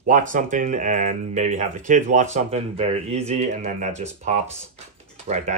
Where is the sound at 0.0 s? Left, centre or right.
Right.